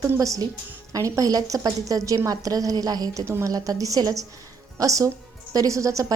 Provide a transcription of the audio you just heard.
बसली आणि पहिल्याच चपातीचं जे मात्र झालेलं आहे ते तुम्हाला आता दिसेलच. असो, तरीसुद्धा चपाती.